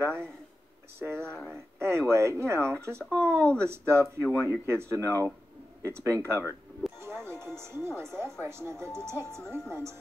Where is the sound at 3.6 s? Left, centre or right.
Right.